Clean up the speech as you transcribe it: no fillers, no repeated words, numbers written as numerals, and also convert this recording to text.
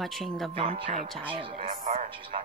Watching The Vampire Diaries.